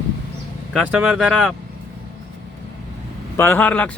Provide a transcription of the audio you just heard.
Customer ధర 16 లక్షలు.